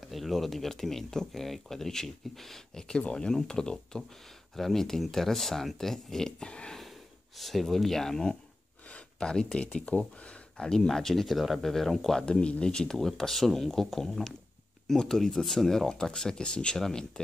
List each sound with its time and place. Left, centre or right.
0.1 s speech: centre
6.8 s speech: centre
8.8 s speech: left
10.6 s speech: centre
12.2 s speech: centre